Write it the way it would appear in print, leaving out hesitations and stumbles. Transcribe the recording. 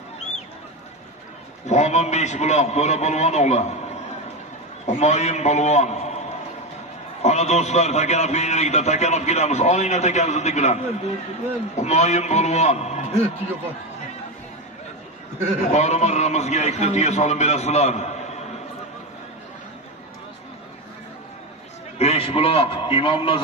Zomin Beshbuloq To'ra polvon o'g'li. Humoyun polvon. Ana do'stlar, takani olib kelinglar, takani olib kelamiz. Olinglar takani zudlik bilan. Humoyun polvon. Yuqori marramizga ikkita tuya solib berasizlar. Beshbuloq Imom.